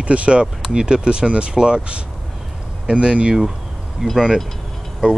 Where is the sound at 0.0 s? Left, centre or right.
Right.